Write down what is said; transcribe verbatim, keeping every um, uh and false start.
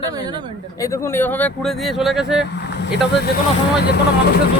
এই দেখুন, এভাবে কুড়ে দিয়ে চলে গেছে। এটাতে যে কোনো সময় যে কোনো মানুষের।